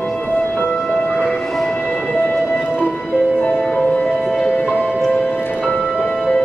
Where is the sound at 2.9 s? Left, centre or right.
Centre.